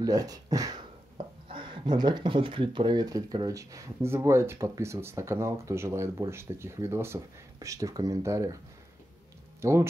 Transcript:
Блять. Надо окно открыть, проветрить, короче. Не забывайте подписываться на канал, кто желает больше таких видосов. Пишите в комментариях. Лучше.